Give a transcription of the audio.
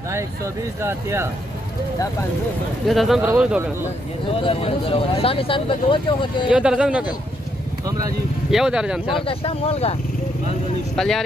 دا 120 دا 80 دا 50۔ یو درجن پر ور دوکه۔ سامي سامي په یو درجن راکړه۔ یو درجن صرف۔ مالګه شته؟ مالګه۔ پلیار۔